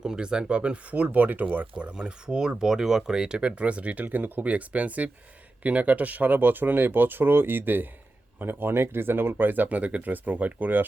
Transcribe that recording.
এরকম ডিজাইন পাবেন, ফুল বডিটা ওয়ার্ক করা, মানে full body work করা। এই টাইপের ড্রেস রিটেল কিন্তু খুবই এক্সপেন্সিভ, কেনাকাটা সারা বছর নেই, বছরও ঈদে মানে অনেক রিজনেবল প্রাইসে আপনাদেরকে ড্রেস প্রোভাইড করে।